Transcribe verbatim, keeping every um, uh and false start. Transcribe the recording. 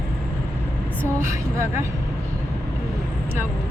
So ಇವಾಗ ಹ್ಮ್, ನಾವು.